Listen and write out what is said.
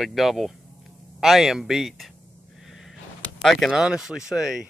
McDouble. I am beat. I can honestly say